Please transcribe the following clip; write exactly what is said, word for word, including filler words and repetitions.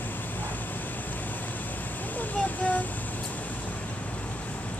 Come on, Bubba.